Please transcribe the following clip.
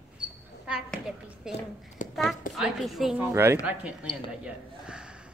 Back flippy thing. Back flippy thing. Ready? But I can't land that yet.